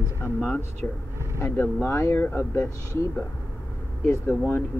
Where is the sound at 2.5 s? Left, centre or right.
Left.